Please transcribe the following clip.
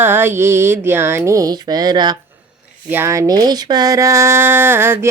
ஏ Dnyaneshwara Dnyaneshwara.